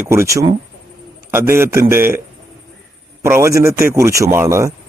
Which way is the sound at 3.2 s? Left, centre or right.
Centre.